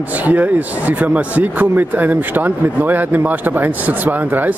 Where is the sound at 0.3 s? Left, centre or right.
Right.